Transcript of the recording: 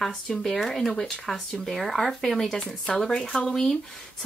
Costume bear and a witch costume bear. Our family doesn't celebrate Halloween, so